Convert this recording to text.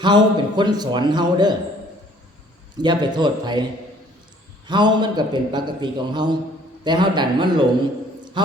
เฮาเป็นคนสอนเฮาเด้อ อย่าไปโทษไผ เฮามันก็เป็นปกติของเฮา แต่เฮาดันมันหลง เฮ